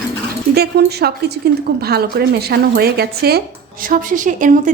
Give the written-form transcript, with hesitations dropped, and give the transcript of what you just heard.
দেখুন সব কিছু কিন্তু খুব ভালো করে মেশানো হয়ে গেছে। সবশেষে এর মধ্যে